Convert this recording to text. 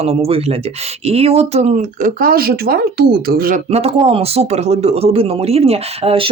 Вигляді. І от кажуть вам тут вже на такому суперглибинному рівні, що